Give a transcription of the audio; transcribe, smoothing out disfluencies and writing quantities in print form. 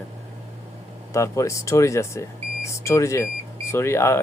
তারপর স্টোরেজ আছে, স্টোরেজে সরি।